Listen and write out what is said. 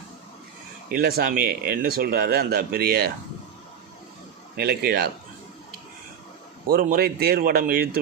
இல்லை சாமி என்று சொல்கிறாரு அந்த பெரிய நிலக்கிழார். ஒரு முறை தேர் வடம் இழுத்து.